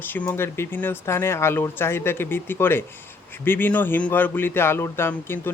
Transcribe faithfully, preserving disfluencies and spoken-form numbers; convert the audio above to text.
পশ্চিমবঙ্গের বিভিন্ন স্থানে আলুর চাহিদাকে ভিত্তি করে বিভিন্ন হিমঘরগুলিতে আলুর দাম কিন্তু।